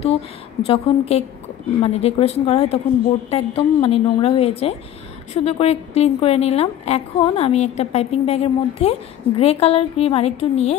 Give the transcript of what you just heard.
তো যখন কেক মানে ডেকোরেশন করা হয় তখন বোর্ডটা একদম মানে নোংরা হয়ে যায়, সুন্দর করে ক্লিন করে নিলাম। এখন আমি একটা পাইপিং ব্যাগের মধ্যে grey colour cream আরেকটু নিয়ে